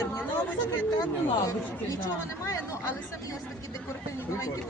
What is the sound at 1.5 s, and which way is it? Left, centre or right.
Speech, left.